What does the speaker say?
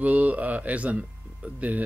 Will as the